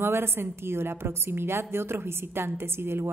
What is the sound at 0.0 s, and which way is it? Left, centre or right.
A woman's voice, right.